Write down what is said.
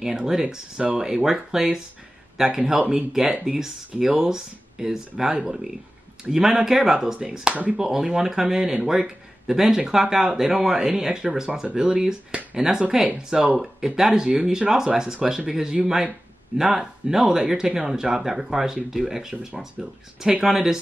Analytics. So a workplace that can help me get these skills is valuable to me. You might not care about those things. Some people only want to come in and work the bench and clock out. They don't want any extra responsibilities, and that's okay. So if that is you, you should also ask this question because you might not know that you're taking on a job that requires you to do extra responsibilities. Take on a